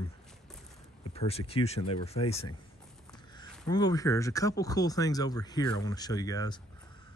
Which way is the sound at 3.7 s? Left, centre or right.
Centre.